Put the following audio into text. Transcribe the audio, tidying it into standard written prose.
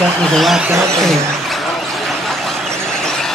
That was a lap down.